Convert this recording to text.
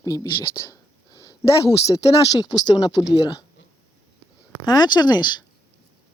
Мій біжить. Де гуси? Ти нащо їх пустив на подвір'я? А, Черниш?